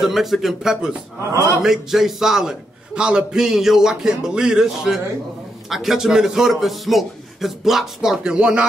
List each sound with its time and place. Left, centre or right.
0.0 s a man's voice: centre